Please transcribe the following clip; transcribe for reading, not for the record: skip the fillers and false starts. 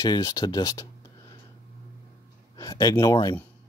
Choose to just ignore him.